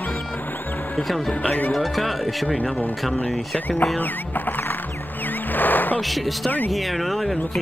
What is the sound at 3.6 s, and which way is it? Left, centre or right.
Speech, left.